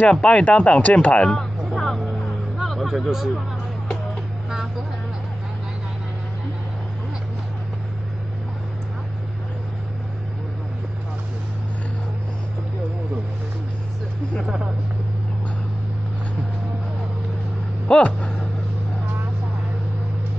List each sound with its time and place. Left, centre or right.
0.1 s speech: centre
1.7 s vehicle: centre
2.0 s music: centre
14.4 s speech: centre
17.8 s speech: centre